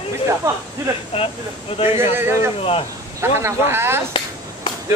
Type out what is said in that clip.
Bisa. Ya. Tahan nafas.